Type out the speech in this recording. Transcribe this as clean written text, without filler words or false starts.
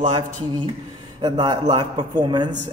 Live TV and live performance.